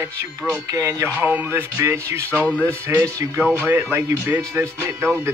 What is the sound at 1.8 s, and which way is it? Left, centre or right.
Speech, right.